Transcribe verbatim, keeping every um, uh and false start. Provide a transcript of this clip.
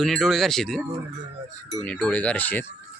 दोन्ही डोळे घारशेत का? दोन्ही डोळे घारशेत.